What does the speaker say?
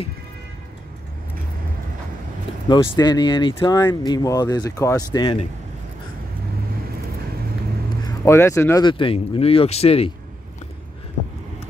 No standing anytime. Meanwhile, there's a car standing. Oh, that's another thing in New York City.